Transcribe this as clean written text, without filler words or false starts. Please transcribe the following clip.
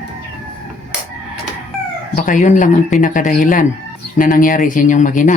Baka yun lang ang pinakadahilan na nangyari sa inyong mag-ina.